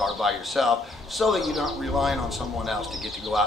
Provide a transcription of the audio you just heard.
By yourself so that you're not relying on someone else to get to go out.